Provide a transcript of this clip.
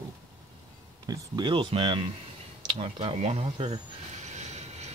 These Beatles, man. Like that one other.